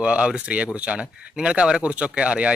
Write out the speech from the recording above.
ആ ഒരു സ്ത്രീയെ കുറിച്ചാണ്. നിങ്ങൾക്ക് അവരെ കുറിച്ചൊക്കെ അറിയാം.